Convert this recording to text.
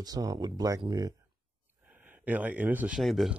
Time with black men. And it's a shame that